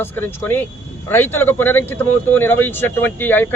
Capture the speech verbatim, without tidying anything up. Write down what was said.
పురస్కరించుకొని రైతులకు పునరంకితమవుతూ నిర్వహించినటువంటి ఆ యొక్క.